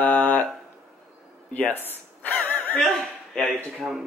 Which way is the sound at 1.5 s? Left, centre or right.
Left.